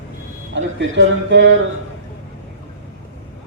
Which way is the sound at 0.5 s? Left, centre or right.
Right.